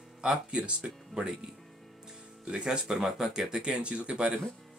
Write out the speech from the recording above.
आपकी रिस्पेक्ट बढ़ेगी। तो देखिए आज परमात्मा कहते क्या इन चीजों के बारे में।